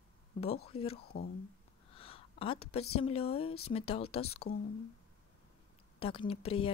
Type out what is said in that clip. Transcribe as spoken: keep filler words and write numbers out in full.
Бог вверху. Ад под землей сметал тоску. Так неприятно.